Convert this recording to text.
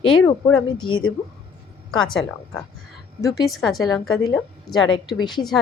এর ওপর আমি দিয়ে দেবো কাঁচা লঙ্কা, 2 পিস কাঁচা লঙ্কা দিলাম। যারা একটু বেশি ঝাল।